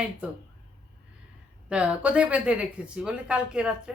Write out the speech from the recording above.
তো। তা কোথায় বেঁধে রেখেছি? বলে কালকে রাত্রে।